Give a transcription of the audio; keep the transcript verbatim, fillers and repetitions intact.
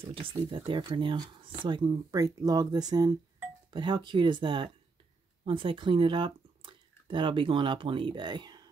So we'll just leave that there for now so I can break log this in. But how cute is that? Once I clean it up, that'll be going up on eBay.